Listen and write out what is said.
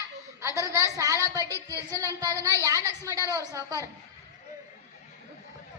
ಅದ್ರದ ಸಾಲ ಬಡ್ಡಿ ತೀರ್ಸಿಲ್ಲ ಅಂತ ಅದನ್ನ ಯಾ ಲಕ್ಷ ಮಾಡ್ಯಾರ ಅವ್ರ ಸಾವ್ಕಾರ.